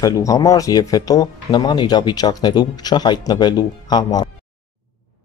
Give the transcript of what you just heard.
Համար և հետո նման իրավիճակներում չհայտնվելու համար։